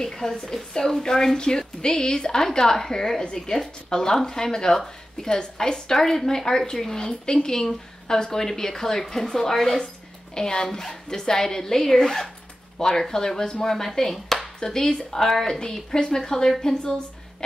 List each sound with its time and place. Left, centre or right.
0.0 s a woman's voice: centre
12.7 s a woman's voice: left
14.1 s chopping: centre
14.6 s a woman's voice: left